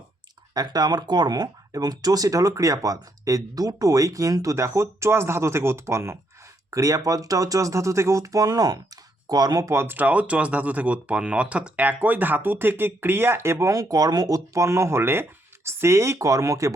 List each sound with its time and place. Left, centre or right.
0.5 s speech: right
6.7 s speech: right
9.6 s speech: right